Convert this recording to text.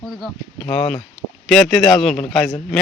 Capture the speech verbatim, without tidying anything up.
हो ना, पेरते ते अजून पण काय जण.